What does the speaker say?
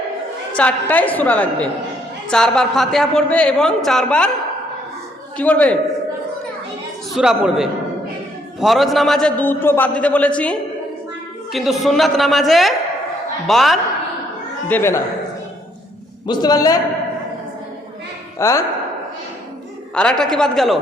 চারটাই সূরা লাগবে। চারবার ফাতিহা পড়বে এবং চারবার কি করবে? সূরা পড়বে। ফরজ নামাজে দুটো বাদ দিতে বলেছি, কিন্তু সুন্নাত নামাজে বাদ দেবে না। বুঝতে পারলে? হ্যাঁ, আর একটা কি বাদ গেল?